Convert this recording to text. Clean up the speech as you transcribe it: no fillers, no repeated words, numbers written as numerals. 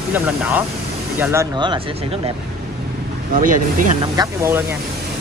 Chiếu long lanh đỏ. Bây giờ lên nữa là sẽ rất đẹp. Rồi bây giờ mình tiến hành nâng cấp cái bô lên nha.